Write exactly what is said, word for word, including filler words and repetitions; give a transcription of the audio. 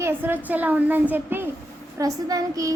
ఎసరొచ్చేలా ఉందని చెప్పి ప్రస్తుతానికి.